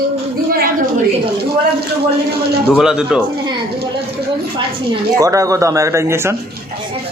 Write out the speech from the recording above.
দুবেলা দুটো। দুবেলা দুটো? হ্যাঁ, দুবেলা দুটো বলছি, পারছি না। ক টাকা করে দাম একটা ইঞ্জেকশন?